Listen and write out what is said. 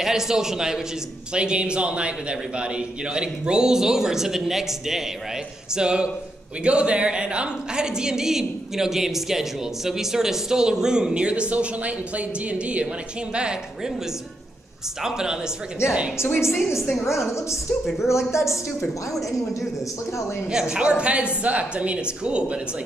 Had a social night, which is play games all night with everybody, you know, and it rolls over to the next day, right? So we go there, and I had a D&D, you know, game scheduled. So we sort of stole a room near the social night and played D&D. And when I came back, Rim was stomping on this freaking thing. So we'd seen this thing around. It looked stupid. We were like, that's stupid. Why would anyone do this? Look at how lame this is. Power Pad sucked. I mean, it's cool, but it's like